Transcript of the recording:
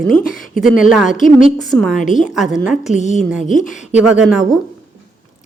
ಇದನ್ನೆಲ್ಲ ಹಾಕಿ ಮಿಕ್ಸ್ ಮಾಡಿ ಅದನ್ನು ಕ್ಲೀನಾಗಿ ಇವಾಗ ನಾವು.